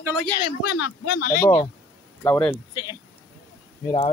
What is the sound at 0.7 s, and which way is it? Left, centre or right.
Speech, left.